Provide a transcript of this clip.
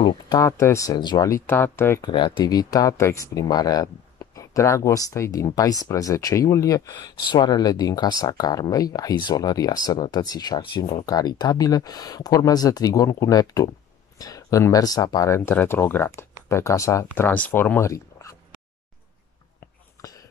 Voluptate, senzualitate, creativitate, exprimarea dragostei. Din 14 iulie, soarele din casa karmei, a izolării, a sănătății și acțiunilor caritabile, formează trigon cu Neptun, în mers aparent retrograd, pe casa transformărilor.